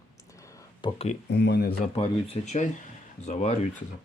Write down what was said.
Поки у мене запарюється чай, заварюється.